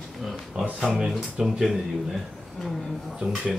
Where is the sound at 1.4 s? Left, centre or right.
Centre.